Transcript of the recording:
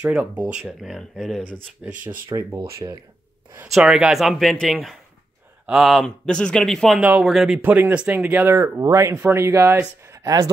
Straight up bullshit, man. It is. It's just straight bullshit. Sorry, guys, I'm venting. This is going to be fun, though. We're going to be putting this thing together right in front of you guys as the